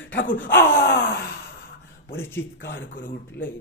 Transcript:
ঠাকুর আ বলে চিৎকার করে উঠলেন।